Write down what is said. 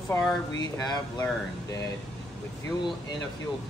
So far, we have learned that with fuel in a fuel